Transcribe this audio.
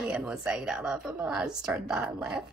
Was 8 out of them, and I just started dying laughing.